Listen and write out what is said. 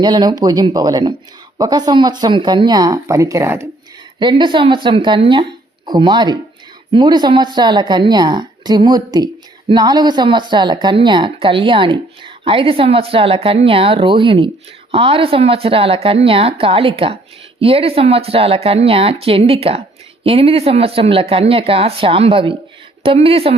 కన్యలను పూజింపవలెను. 1 సంవత్సరం కన్య పనికిరాదు. 2 సంవత్సరం కన్య కుమారి, 3 సంవత్సరాల కన్య త్రిమూర్తి, 4 సంవత్సరాల కన్య కళ్యాణి, 5 సంవత్సరాల కన్య రోహిణి, 6 సంవత్సరాల కన్య కాళిక, 7 సంవత్సరాల కన్య చండిక, 8 సంవత్సరముల కన్యక శాంభవి, 9.